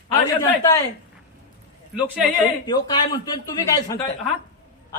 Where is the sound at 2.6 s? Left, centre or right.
Centre.